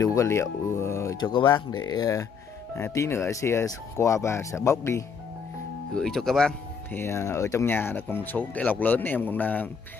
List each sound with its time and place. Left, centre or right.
0.0 s speech: left
1.1 s speech: left
2.7 s speech: left
5.9 s speech: centre
6.9 s speech: left